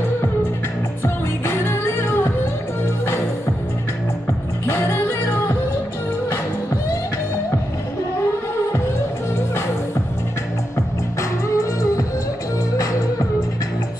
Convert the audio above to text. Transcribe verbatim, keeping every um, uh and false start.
Told me get a little, get a little.